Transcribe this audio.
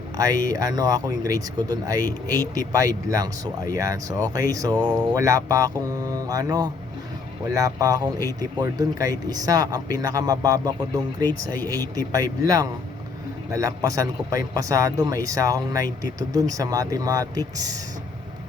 Ay ano ako, yung grades ko dun ay 85 lang. So ayan. So okay, so wala pa akong 84 dun kahit isa. Ang pinakamababa ko dun grades ay 85 lang. Nalampasan ko pa yung pasado, may isa akong 92 dun sa mathematics.